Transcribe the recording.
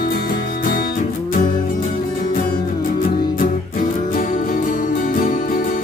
Forever.